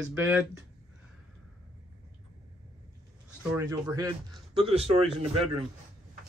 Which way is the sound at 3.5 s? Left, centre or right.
Centre.